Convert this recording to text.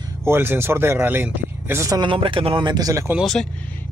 O el sensor de ralenti. Esos son los nombres que normalmente se les conoce.